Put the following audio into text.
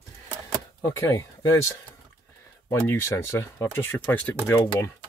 Okay, there's my new sensor. I've just replaced it with the old one.